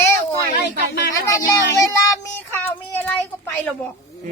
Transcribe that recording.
โอ้ย ไปกลับมา อันนั้นแหละ เวลามีข่าวมีอะไรก็ไปละบอก